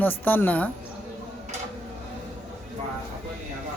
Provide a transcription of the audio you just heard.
नसताना.